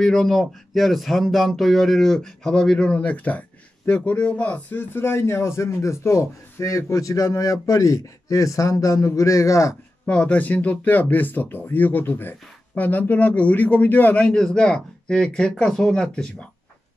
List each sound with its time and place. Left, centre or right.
0.0 s speech: centre; by 9.8 s left
10.0 s speech: centre